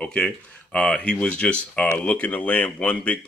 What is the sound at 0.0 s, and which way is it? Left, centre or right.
Speech, centre.